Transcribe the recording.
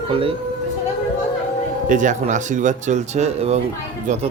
সকলেই। এই যে এখন আশীর্বাদ চলছে এবং যত।